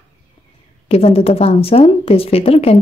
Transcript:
Given to the function, this feature can